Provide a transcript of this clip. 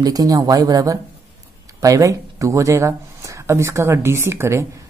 लिखेंगे यहाँ y बराबर पाई बाई 2 हो जाएगा। अब इसका अगर DC करें।